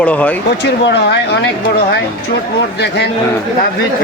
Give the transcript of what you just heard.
বড় হয়, প্রচুর বড় হয়, অনেক বড় হয়। চোট মোট দেখেন।